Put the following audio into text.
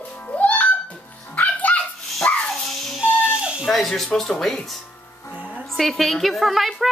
Guys, you're supposed to wait. Say thank you for my present.